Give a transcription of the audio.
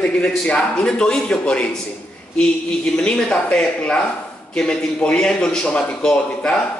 Εκεί δεξιά είναι το ίδιο κορίτσι. Η γυμνή με τα πέπλα και με την πολύ έντονη σωματικότητα.